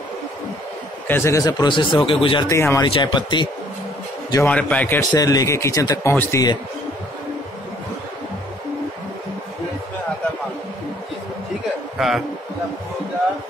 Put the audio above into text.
कैसे कैसे प्रोसेस से होके गुजरती है हमारी चाय पत्ती, जो हमारे पैकेट से लेके किचन तक पहुंचती है। ये इसमें आता माल, ठीक है। हाँ। ये आपको हो गया।